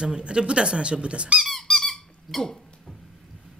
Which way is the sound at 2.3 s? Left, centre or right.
Centre.